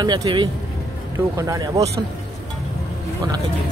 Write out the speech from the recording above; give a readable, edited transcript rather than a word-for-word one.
Samia TV tuko ndani ya Boston. Kuna kijiji.